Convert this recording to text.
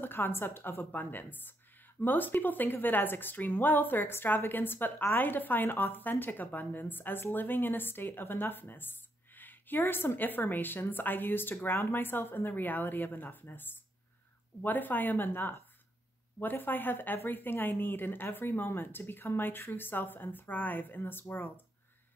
The concept of abundance. Most people think of it as extreme wealth or extravagance, but I define authentic abundance as living in a state of enoughness. Here are some affirmations I use to ground myself in the reality of enoughness. What if I am enough? What if I have everything I need in every moment to become my true self and thrive in this world?